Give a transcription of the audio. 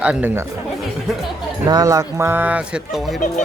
อันหนึ่งอ่ะ น่ารักมากเช็ดโต๊ะให้ด้วย